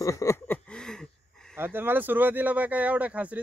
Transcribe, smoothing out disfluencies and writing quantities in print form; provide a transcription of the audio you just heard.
आता मला सुरुवातीला बघा एवढा खास.